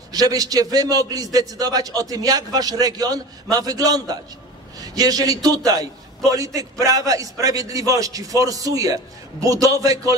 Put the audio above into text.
Żebyście wy mogli zdecydować o tym, jak wasz region ma wyglądać. Jeżeli tutaj polityk Prawa i Sprawiedliwości forsuje budowę